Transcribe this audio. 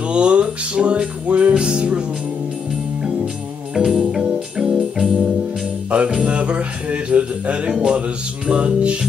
Looks like we're through. I've never hated anyone as much.